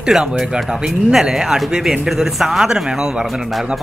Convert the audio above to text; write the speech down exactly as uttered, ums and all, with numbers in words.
ഇടാൻ പോയേക്കാട്ടോ. അപ്പോൾ ഇന്നലെ അടുബേബി എന്റെ അടുത്ത് ഒരു സാധനം വേണമെന്ന് പറഞ്ഞിട്ടുണ്ടായിരുന്നു. അപ്പോൾ.